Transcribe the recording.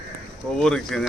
కొవ్వూరుకి చెందిన.